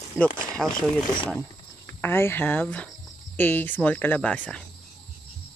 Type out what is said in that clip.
Look, I'll show you this one. I have a small kalabasa.